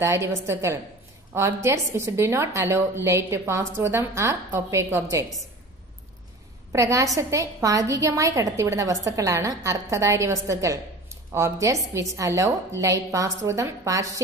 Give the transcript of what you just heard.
വസ്തുക്കൾ. Objects which do not allow light to pass through them are opaque objects. പ്രകാശത്തെ ഭാഗികമായി കടത്തിവിടുന്ന വസ്തുക്കളാണ് അർദ്ധധാര്യ വസ്തുക്കൾ. Objects which allow light pass through them.